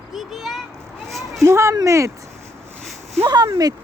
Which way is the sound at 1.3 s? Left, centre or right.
Right.